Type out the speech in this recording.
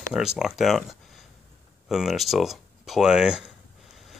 There's locked out. But then there's still play.